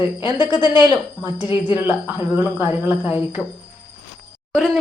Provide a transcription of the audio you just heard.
എന്തൊക്കെ തന്നെയായാലും മറ്റു രീതിയിലുള്ള അറിവുകളും കാര്യങ്ങളൊക്കെ ആയിരിക്കും. ഒരു.